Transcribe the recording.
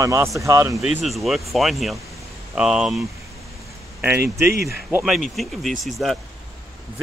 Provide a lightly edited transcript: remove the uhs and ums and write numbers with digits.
My MasterCard and Visas work fine here. And indeed, what made me think of this is that